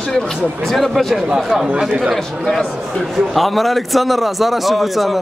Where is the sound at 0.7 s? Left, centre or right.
Centre.